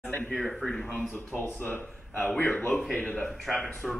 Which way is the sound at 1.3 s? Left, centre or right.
Left.